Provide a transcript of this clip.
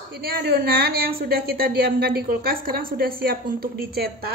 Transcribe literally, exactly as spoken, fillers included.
Ini adonan yang sudah kita diamkan di kulkas sekarang sudah siap untuk dicetak.